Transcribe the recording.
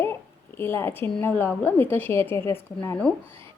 ఇలా చిన్న వ్లాగ్లో మీతో షేర్ చేసేసుకున్నాను.